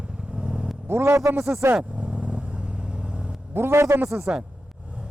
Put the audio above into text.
Buralarda mısın sen? Buralarda mısın sen?